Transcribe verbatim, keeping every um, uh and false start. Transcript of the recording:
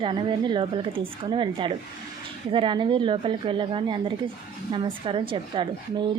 రణవీర్ని లోపలికి తీసుకొని వెళ్తాడు. ఇక రణవీర్ లోపలికి వెళ్ళగానే అందరికీ నమస్కారం చెప్తాడు. మెయిల్.